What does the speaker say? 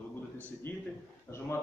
Ви будете сидіти, нажимати.